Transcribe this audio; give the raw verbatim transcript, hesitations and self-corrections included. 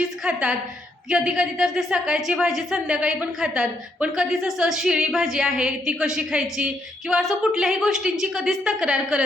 खातात. कधी कधी तर ते सकाळची भाजी संध्याकाळी पण खातात, पण कधीच असं शिळी भाजी आहे ती कशी खायची किंवा असं कुठल्याही गोष्टींची कधीच तक्रार करत.